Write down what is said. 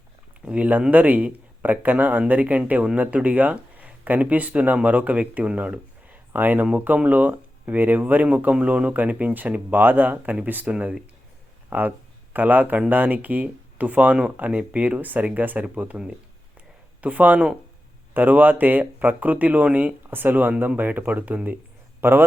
వీళ్ళందరి ప్రక్కన అందరికంటే ఉన్నతుడిగా కనిపిస్తున్న మరొక వ్యక్తి ఉన్నాడు. ఆయన ముఖంలో వేరెవ్వరి ముఖంలోనూ కనిపించని బాధ కనిపిస్తున్నది. ఆ కళాఖండానికి తుఫాను అనే పేరు సరిగ్గా సరిపోతుంది. తుఫాను తరువాతే ప్రకృతిలోని అసలు అందం బయటపడుతుంది.